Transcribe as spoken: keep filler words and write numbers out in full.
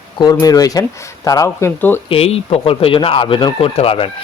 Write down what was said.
কর্মী রয়েছেন, তারাও কিন্তু এই প্রকল্পের জন্য আবেদন করতে পারবেন।